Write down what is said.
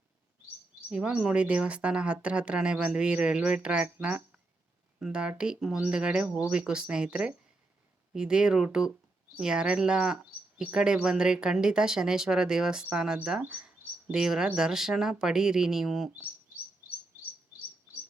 ಇವಾಗ ನೋಡಿ, ದೇವಸ್ಥಾನ ಹತ್ರ ಹತ್ರನೇ ಬಂದ್ವಿ. ರೈಲ್ವೆ ಟ್ರ್ಯಾಕ್ನ ದಾಟಿ ಮುಂದ್ಗಡೆ ಹೋಗಬೇಕು ಸ್ನೇಹಿತರೆ. ಇದೇ ರೂಟು. ಯಾರೆಲ್ಲ ಈ ಕಡೆ ಬಂದರೆ ಖಂಡಿತ ಶನೇಶ್ವರ ದೇವಸ್ಥಾನದ ದೇವರ ದರ್ಶನ ಪಡೀರಿ ನೀವು.